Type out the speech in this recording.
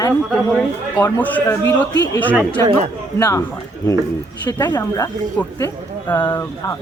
কোনো কর্মবিরতি এসব যেন না হয়, সেটাই আমরা করতে।